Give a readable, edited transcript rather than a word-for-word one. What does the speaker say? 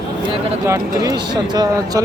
38। আচ্ছা।